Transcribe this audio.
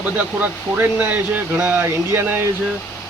બધા ખોરાક ફોરેનના એ છે, ઘણા ઇન્ડિયાના એ છે.